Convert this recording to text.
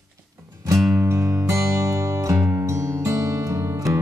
(no speech)